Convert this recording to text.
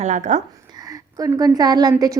అలాగా. కొన్ని కొన్నిసార్లు అంతే.